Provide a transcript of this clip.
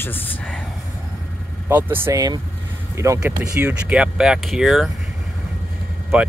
Is about the same. You don't get the huge gap back here, but